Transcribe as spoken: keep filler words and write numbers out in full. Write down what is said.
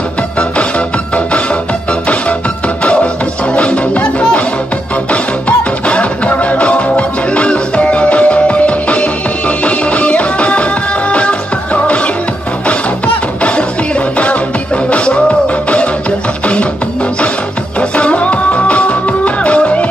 'Cause this time I'm coming home to stay. I'm stuck on you. Got this feeling down deep in my soul that I just can't lose. Yes, I'm on my way.